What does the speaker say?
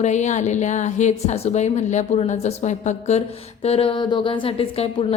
आलेल्या आहेत. सासूबाई म्हणल्या पुरणाचा स्वयंपाक कर, तर दोघांसाठीच काय पूर्ण.